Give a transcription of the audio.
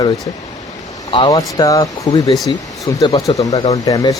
রয়েছে। আওয়াজটা খুবই বেশি শুনতে পাচ্ছ তোমরা, কারণ ড্যামের।